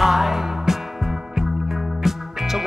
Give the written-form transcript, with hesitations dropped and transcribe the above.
To